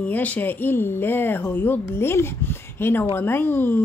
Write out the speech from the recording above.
يشاء الله يضلله، هنا ومن.